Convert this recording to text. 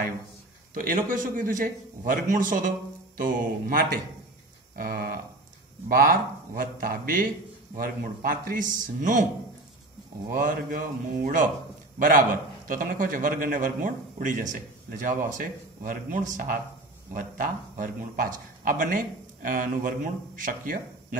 આવ્યો. તો એ લોકોએ શું કીધું છે? વર્ગમૂળ શોધો. તો માટે 12 વત્તા 2 વર્ગમૂળ 35નું વર્ગમૂળ બરાબર. તો તમને ખબર છે, વર્ગ અને વર્ગમૂળ ઉડી જશે, એટલે જવાબ આવશે વર્ગમૂળ 7 વત્તા વર્ગમૂળ 5. આ બંને નું વર્ગમૂળ શક્ય.